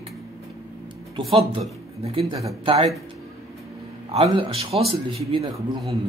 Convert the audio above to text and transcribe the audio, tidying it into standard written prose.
تفضل انك انت تبتعد عن الأشخاص اللي في بينك وبينهم.